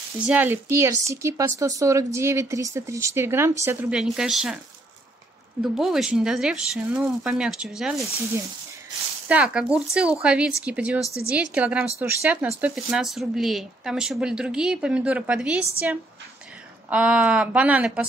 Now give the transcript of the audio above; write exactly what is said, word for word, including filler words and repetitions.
Взяли персики по сто сорок девять, триста тридцать четыре грамм, пятьдесят рублей. Они, конечно, дубовые, еще не дозревшие, но помягче взяли, съедим. Так, огурцы луховицкие по девяносто девять, килограмм сто шестьдесят на сто пятнадцать рублей. Там еще были другие, помидоры по двести, а, бананы по